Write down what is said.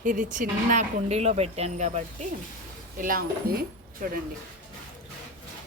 ఇది చిన్న కుండీలో పెట్టాను కాబట్టి ఇలా ఉంది చూడండి.